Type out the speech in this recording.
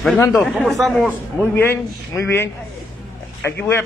Fernando, ¿cómo estamos? Muy bien, muy bien. Aquí voy a